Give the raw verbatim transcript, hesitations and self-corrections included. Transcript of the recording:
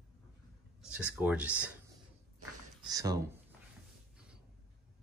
It's just gorgeous. So.